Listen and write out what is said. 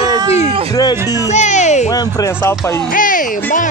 Ready. Say. Empress hapa hivi. Hey, bana.